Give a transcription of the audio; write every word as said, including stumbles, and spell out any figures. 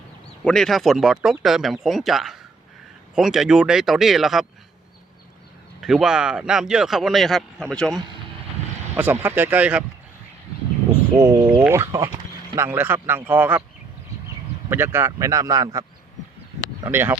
วันนี้ถ้าฝนบ่ตกเติมแหมคงจะ คงจะอยู่ในตอนนี้แหละครับ ถือว่าน้ำเยอะครับวันนี้ครับท่านผู้ชม มาสัมผัสใกล้ๆครับ โอ้โห นั่งเลยครับนั่งพอครับ บรรยากาศแม่น้ำน่านครับ ตอนนี้ครับ